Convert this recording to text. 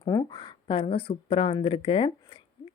பாருங்கள், சூப்பராக வந்திருக்கு.